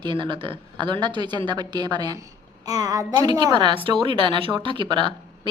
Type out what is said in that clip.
എന്നുള്ളത്. അതുകൊണ്ടാ ചോദിച്ചാ എന്താ പറ്റിയേ പറയാൻ. അതല്ല. ചുരുക്കി പറ, സ്റ്റോറി ഇടാനാ, ഷോർട്ടാക്കി പറ.